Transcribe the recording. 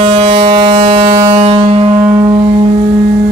(no speech)